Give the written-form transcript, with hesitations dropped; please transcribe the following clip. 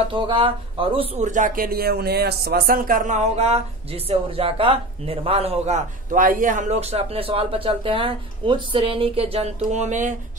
होगा और उस ऊर्जा के लिए उन्हें श्वसन करना होगा जिससे ऊर्जा का निर्माण होगा। तो आइए हम लोग अपने सवाल पर चलते हैं। उच्च श्रेणी के जंतुओं में।